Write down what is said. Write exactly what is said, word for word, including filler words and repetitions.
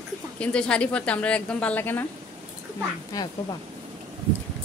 কিন্তু শাড়ি পরতে আমরা একদম ভালো লাগে না। হ্যাঁ, খোপা।